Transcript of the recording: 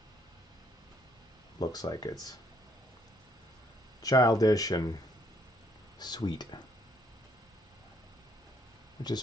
Looks like it's childish and sweet, which is